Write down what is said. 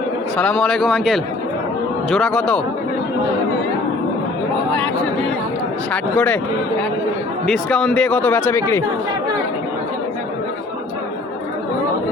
সালামু আলাইকুম আঙ্কেল, জোড়া কত? 60 করে। ডিসকাউন্ট দিয়ে কত বেচা বিক্রি?